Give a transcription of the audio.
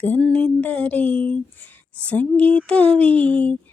ಕಲ್ಲೆಂದರೆ ಸಂಗೀತವೇ.